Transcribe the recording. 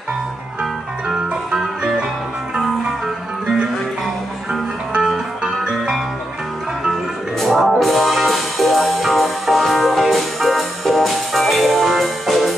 (no speech)